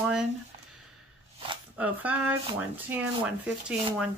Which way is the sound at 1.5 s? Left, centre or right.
Centre.